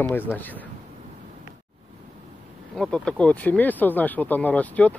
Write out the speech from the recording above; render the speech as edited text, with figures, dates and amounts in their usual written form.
Значит. Вот такое вот семейство, значит, вот оно растет.